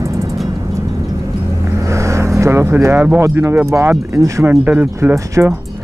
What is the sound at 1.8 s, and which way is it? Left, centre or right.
Vehicle, right.